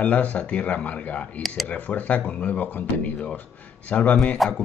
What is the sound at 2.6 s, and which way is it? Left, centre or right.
Speech, left.